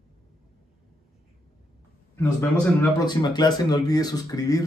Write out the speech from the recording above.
Nos vemos en una próxima clase. No olvides suscribirte.